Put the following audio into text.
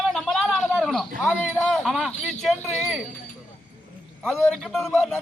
நம்மளால ஆனதா இருக்கணும். ஆகையினால் ஆமா. நீ சென்று அது இருக்கின்றது பார்.